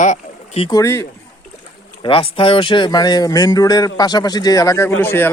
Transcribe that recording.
কি করি, রাস্তায় বসে মানে মেন রোডের পাশাপাশি যে এলাকাগুলো সেই।